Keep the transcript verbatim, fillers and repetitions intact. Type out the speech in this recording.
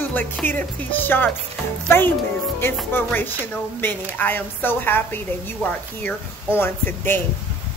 Lakita P. Sharp's famous Inspirational Minute. I am so happy that you are here on today.